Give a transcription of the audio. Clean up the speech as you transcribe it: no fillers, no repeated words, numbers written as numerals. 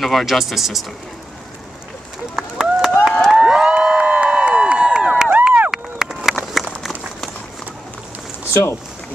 Of our justice system. So,